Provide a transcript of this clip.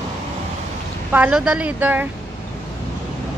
Follow the leader.